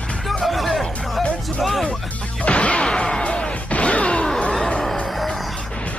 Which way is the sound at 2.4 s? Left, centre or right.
Left.